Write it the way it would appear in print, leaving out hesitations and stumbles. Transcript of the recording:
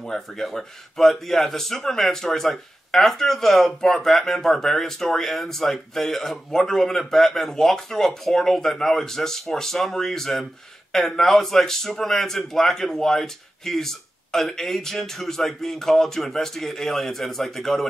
I forget where. But yeah, the Superman story is like, after the Batman Barbarian story ends, like, they Wonder Woman and Batman walk through a portal that now exists for some reason, and now it's like Superman's in black and white. He's an agent who's like being called to investigate aliens, and it's like they go to